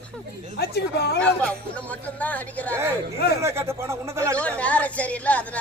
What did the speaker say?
அச்சுக்குப்பா. ஏப்பா, உன்னை மட்டும்தான் அடிக்கிறாங்க. ஏய், நீ தானடா கட்ட போனா உன்னை தானே அடிப்பாங்க. ஏதோ நேரம் சரியில்லை, அதனால.